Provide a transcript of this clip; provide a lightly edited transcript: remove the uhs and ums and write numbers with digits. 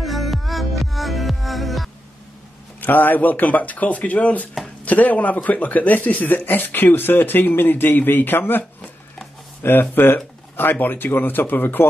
Hi, welcome back to Kolsky Drones. Today I want to have a quick look at this. This is the SQ13 Mini DV camera. I bought it to go on the top of a quad.